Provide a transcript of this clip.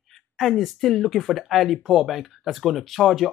And you're still looking for the ID power bank that's going to charge your